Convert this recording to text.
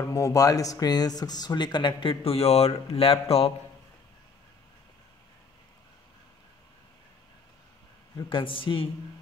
Mobile screen is successfully connected to your laptop. You can see.